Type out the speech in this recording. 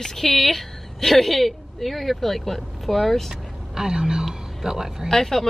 Key. We were here for like, what, 4 hours? I don't know. Felt like forever. I felt my